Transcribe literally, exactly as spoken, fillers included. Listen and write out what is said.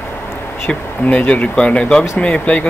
Shift manager required है। तो आप इसमें अप्लाई कर।